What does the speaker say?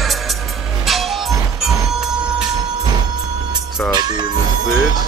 Todd B in this bitch.